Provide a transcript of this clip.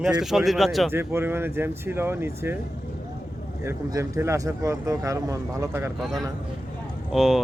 তুমি আজকে সন্দ্বীপ যাচ্ছ? যে পরিমাণে জ্যাম ছিল নিচে, এরকম জ্যাম ঠেলে আসার পর তো কারো মন ভালো থাকার কথা না। ও।